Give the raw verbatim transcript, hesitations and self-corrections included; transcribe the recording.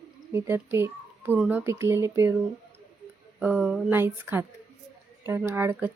मी तर पे पूर्ण पिकलेले पेरू नाहीच खात, कारण आडकच्चे.